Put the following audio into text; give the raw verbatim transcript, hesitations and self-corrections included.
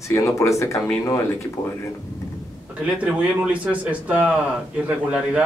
Siguiendo por este camino el equipo va a ir bien. ¿A qué le atribuyen, Ulises, esta irregularidad?